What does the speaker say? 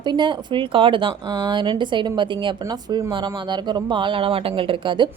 பின்ன ஃபுல் காடு தான். ரெண்டு சைடும் பார்த்தீங்க அப்படின்னா ஃபுல் மரமாக தான் இருக்கும். ரொம்ப ஆள் நடமாட்டங்கள் இருக்காது.